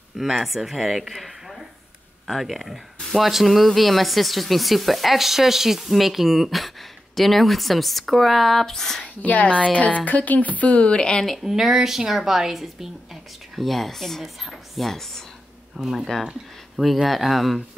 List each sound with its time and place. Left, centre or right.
0.2 s speech: centre
9.0 s speech: left
11.4 s speech: centre
13.6 s speech: centre
14.9 s speech: centre
15.7 s speech: centre
16.8 s speech: centre